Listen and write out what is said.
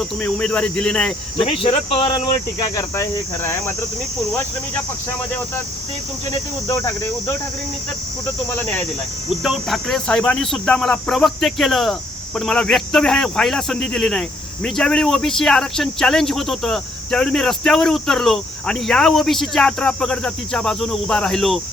तुम्ही उमेदवारी दिली नाही. तुम्ही शरद पवारांवर टीका करताय हे खरं आहे, मात्र तुम्ही पूर्वाश्रमी ज्या पक्षामध्ये होता ते तुमचे नेते उद्धव ठाकरे, उद्धव ठाकरेंनी तर कुठं तुम्हाला न्याय दिलाय? उद्धव ठाकरे साहेबांनी सुद्धा मला प्रवक्ते केलं, पण मला व्यक्त व्हायला संधी दिली नाही. मी ज्यावेळी ओबीसी आरक्षण चॅलेंज होत होतं त्यावेळी मी रस्त्यावर उतरलो आणि या ओबीसीच्या 18 पगड जातीच्या बाजूने उभा राहिलो.